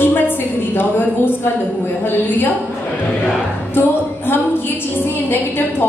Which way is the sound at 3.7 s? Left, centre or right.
Left.